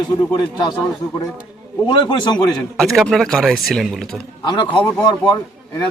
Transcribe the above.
শুরু করে চাষবাস শুরু করে ওগুলোই পরিশ্রম করেছেন। আজকে আপনারা কারা এসেছিলেন মূলত? আমরা খবর পাওয়ার পর।